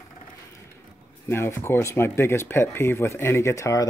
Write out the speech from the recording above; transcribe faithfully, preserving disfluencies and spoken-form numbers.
Now, of course, my biggest pet peeve with any guitar